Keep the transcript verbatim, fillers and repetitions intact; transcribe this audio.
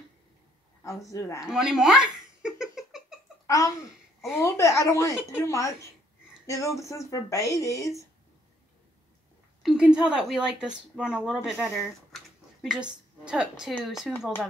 I'll do that. You want any more? Um, a little bit. I don't want it too much. You know, this is for babies. You can tell that we like this one a little bit better. We just took two spoonfuls of